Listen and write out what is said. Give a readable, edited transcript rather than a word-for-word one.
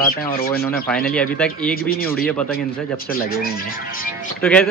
आते हैं और वो इन्होंने फाइनली अभी तक एक भी नहीं उड़ी है पतंग इनसे जब से लगे हुए हैं। तो कैसे।